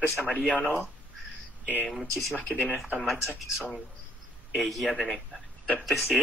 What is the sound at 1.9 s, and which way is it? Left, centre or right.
Speech, centre.